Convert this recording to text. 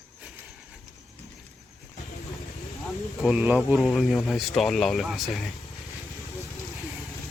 कोल्हापूरवरून येऊन हा स्टॉल लावला असं आहे.